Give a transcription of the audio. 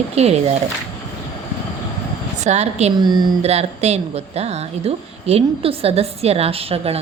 ಕೇಳಿದ್ದಾರೆ. ಸಾರ್ಕ್ ಎಂದ್ರೆ ಅರ್ಥ ಏನು ಗೊತ್ತಾ? ಇದು 8 ಸದಸ್ಯ ರಾಷ್ಟ್ರಗಳ.